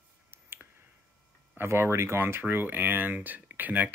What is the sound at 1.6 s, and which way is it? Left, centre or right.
Speech, right.